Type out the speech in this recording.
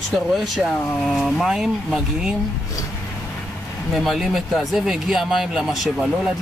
שאתה רואה שהמים מגיעים, ממלאים את הזה, והגיע המים למשאבה. לא.